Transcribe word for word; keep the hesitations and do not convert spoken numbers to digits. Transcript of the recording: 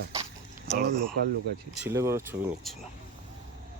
আমার লোকাল লোক আছে। ছেলে বড় ছবি নিচ্ছে না।